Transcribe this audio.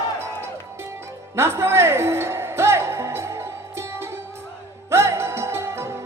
নাচতে হবে। Hey! Hey!